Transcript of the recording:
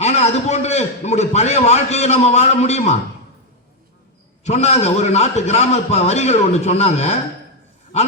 ஆனா அது போன்று நம்முடைய பழைய வாழ்க்கையை நம்ம வாழ முடியுமா? சொன்னாங்க, ஒரு நாட்டு கிராம வரிகள் ஒண்ணு சொன்னாங்க. ஆனா